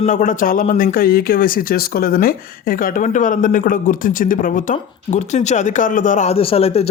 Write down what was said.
ఉన్నా కూడా చాలామంది ఇంకా ఈకేవైసీ చేసుకోలేదని, ఇక అటువంటి వారందరినీ కూడా గుర్తించింది ప్రభుత్వం. గుర్తించి అధికారుల ద్వారా ఆదేశాలు అయితే.